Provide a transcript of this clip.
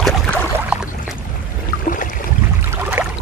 (no speech)